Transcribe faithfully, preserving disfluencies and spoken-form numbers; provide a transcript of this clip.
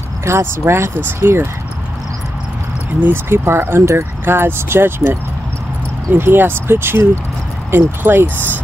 God's wrath is here. And these people are under God's judgment. And he has put you in place.